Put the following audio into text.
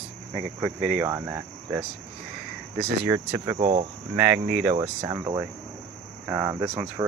Make a quick video on that. This is your typical magneto assembly. This one's for